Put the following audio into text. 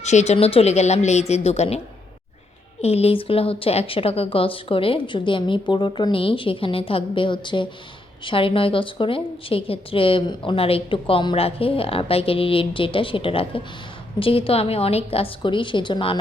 সেই জন্য চলে গেলাম লেজের দোকানে। এই লেসগুলো হচ্ছে 100 টাকা গজ করে। যদি আমি পুরোটা নেই সেখানে থাকবে হচ্ছে 9.5 গজ করে। সেই ক্ষেত্রে ওনারা একটু কম রাখে, আর পাইকারি রেট যেটা সেটা রাখে। যেহেতু আমি অনেক কাজ করি সেই জন্য।